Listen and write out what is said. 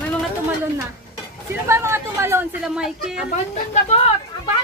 May mga tumalon na. Sino ba mga tumalon? Sila Michael? Abandon the boat!